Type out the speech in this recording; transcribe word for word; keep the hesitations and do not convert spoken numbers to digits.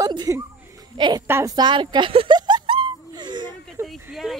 Esta zarca. Que te dijera.